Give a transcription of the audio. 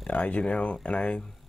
And I